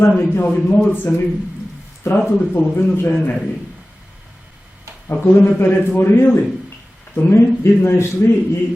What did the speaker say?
Від нього відмовитися, ми втратили половину вже енергії. А коли ми перетворили, то ми віднайшли і.